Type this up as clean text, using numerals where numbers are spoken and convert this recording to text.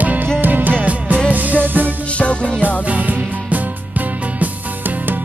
Yeah, yeah လက်တဲ့ရှောက်ခွင့်ရသည်။